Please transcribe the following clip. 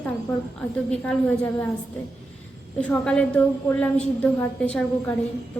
তারপর হয়তো বিকাল হয়ে যাবে আসতে। তো সকালে তো করলাম সিদ্ধ ভাত প্রেশার কুকারেই, তো।